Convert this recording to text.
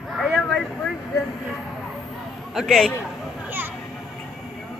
I am my first dentist. Okay.